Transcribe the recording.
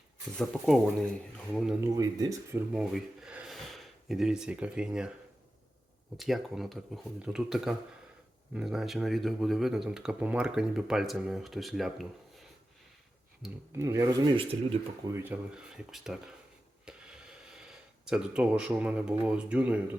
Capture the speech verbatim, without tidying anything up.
Запакований, головне, новий диск фірмовий. І дивіться, яка фігня. От як воно так виходить? Тут така, не знаю, чи на відео буде видно, там така помарка, ніби пальцями хтось ляпнув. Ну, я розумію, що це люди пакують, але якось так. Це до того, що у мене було з Дюною, то.